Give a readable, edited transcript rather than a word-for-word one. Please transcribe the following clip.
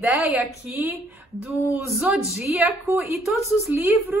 Ideia aqui do Zodíaco e todos os livros.